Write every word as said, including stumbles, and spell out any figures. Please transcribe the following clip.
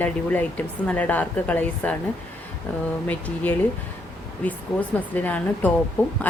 അടിപൊളി ഐറ്റംസ്, നല്ല ഡാർക്ക് കളേഴ്സാണ്. മെറ്റീരിയൽ വിസ്കോസ് മസ്ലിനാണ് ടോപ്പും.